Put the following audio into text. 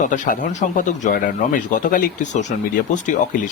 তথা সাধারণ সম্পাদক জয়রাম রমেশ গতকাল একটি সোশ্যাল মিডিয়া পোস্টে অখিলেশ।